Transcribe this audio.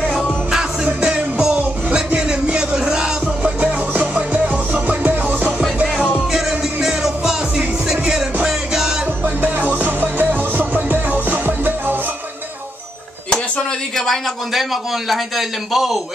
Hacen dembow, le tienen miedo el rap. Son pendejos, son pendejos, son pendejos, son pendejos. Quieren dinero fácil, se quieren pegar. Son pendejos, son pendejos, son pendejos, son pendejos, son pendejos. Y eso no es de que vaina con Dema con la gente del dembow.